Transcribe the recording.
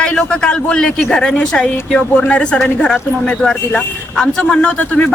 काही लोक काल बोलले की घराणेशाही किंवा बोरणारे सरांनी घरातून उमेदवार दिला. आमचं म्हणणं होतं तुम्ही.